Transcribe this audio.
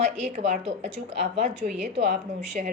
એકવાર તો અચૂક આવવા જ જોઈએ તો આપણું શહેર.